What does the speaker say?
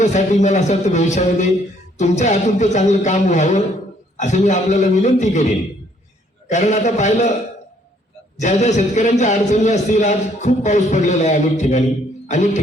साठी मला असं वाटतं भविष्यामध्ये तुमच्या हातून ते चांगलं काम व्हावं असं मी आपल्याला विनंती करेन. कारण आता पाहिलं, ज्या ज्या शेतकऱ्यांच्या अडचणी असतील, आज खूप पाऊस पडलेला आहे अनेक ठिकाणी, अनेक.